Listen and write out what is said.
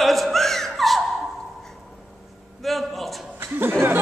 They're not.